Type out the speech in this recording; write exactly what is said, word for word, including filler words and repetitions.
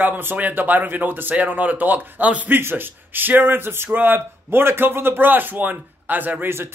I'm so amped up, I don't even know what to say. I don't know how to talk. I'm speechless. Share and subscribe. More to come from the Brash One as I raise a